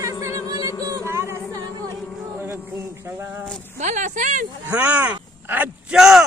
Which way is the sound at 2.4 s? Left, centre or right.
Right.